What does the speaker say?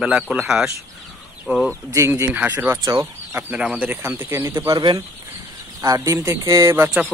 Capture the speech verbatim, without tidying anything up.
বেলাকুল হাঁস ও জিং জিং হাঁসের বাচ্চাও আপনারা আমাদের এখান থেকে নিতে পারবেন। আর ডিম থেকে বাচ্চা।